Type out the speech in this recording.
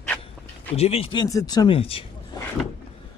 To 9500 trzeba mieć.